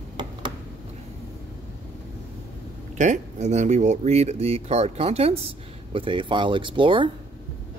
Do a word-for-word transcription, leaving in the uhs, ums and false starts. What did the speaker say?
Okay, and then we will read the card contents with a File Explorer.